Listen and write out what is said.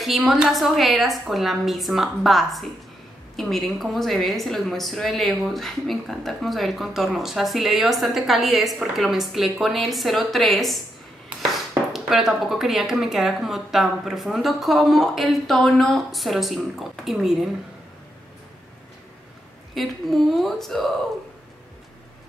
Corregimos las ojeras con la misma base. Y miren cómo se ve, se los muestro de lejos. Me encanta cómo se ve el contorno. O sea, sí le dio bastante calidez porque lo mezclé con el 03, pero tampoco quería que me quedara como tan profundo como el tono 05. Y miren, hermoso.